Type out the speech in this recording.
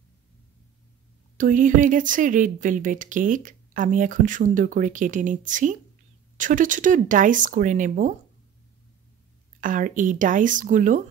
তৈরি হয়ে গেছে red velvet cake. আমি এখন সুন্দর করে কেটে নিচ্ছি, ছোট ছোট ডাইস করে নেব। আর এই ডাইসগুলো